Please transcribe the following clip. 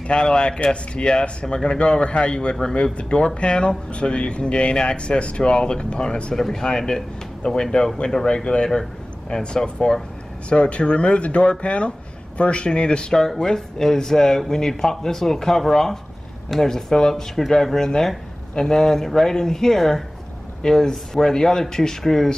Cadillac STS, and we're going to go over how you would remove the door panel so that you can gain access to all the components that are behind it, the window, window regulator, and so forth. So to remove the door panel, first you need to start with is we need to pop this little cover off, and there's a Phillips screwdriver in there, and then right in here is where the other two screws.